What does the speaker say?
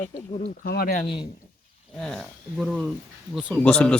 গরুর খামারে আমি গরুর গোসল গোসল।